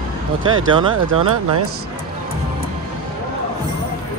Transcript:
Okay, donut, a donut, nice.